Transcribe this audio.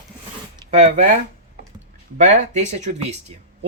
ПВ B1200.